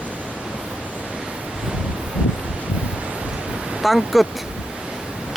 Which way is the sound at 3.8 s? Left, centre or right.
Centre.